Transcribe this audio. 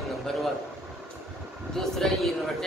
Number 1. दुसरं, inverter.